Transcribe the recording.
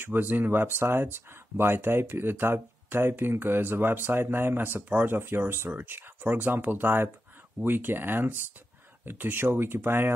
Within websites by typing the website name as a part of your search. For example, type WikiEnst to show Wikipedia